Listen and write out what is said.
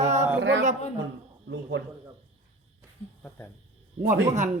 บลุงพลครับ ลุงพล ป้าแตน งวดเพิ่งหัน